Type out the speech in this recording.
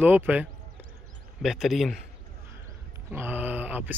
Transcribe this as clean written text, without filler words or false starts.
Slope है बेहतरीन। आप।